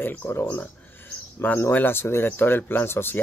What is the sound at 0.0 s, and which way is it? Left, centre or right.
Speech, centre.